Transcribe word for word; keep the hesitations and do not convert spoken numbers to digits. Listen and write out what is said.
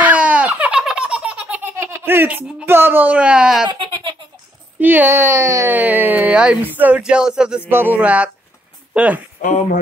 It's bubble wrap! Yay! I'm so jealous of this bubble wrap. Oh my.